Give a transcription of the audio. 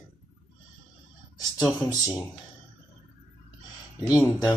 56. Ligne d'un.